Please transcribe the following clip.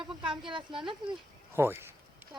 पण काम केलं असणार ना तुम्ही? होय.